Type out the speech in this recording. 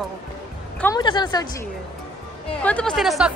Como tá sendo o seu dia? Quanto você tem na sua